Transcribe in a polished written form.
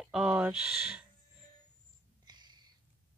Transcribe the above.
और।